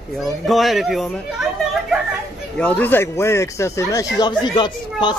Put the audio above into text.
Yo, go ahead if you want, man. Yo, this is like way excessive, man. She's obviously got